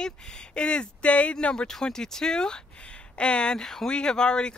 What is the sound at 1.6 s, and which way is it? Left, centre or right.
Speech, centre.